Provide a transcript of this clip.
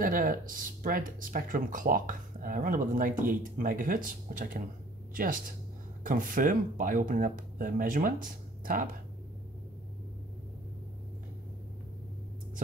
At a spread spectrum clock around about the 98 megahertz, which I can just confirm by opening up the measurement tab. So